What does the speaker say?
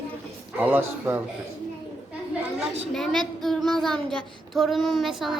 Allah şifalık versin. Allah Mehmet Durmaz amca, torunum ve sana.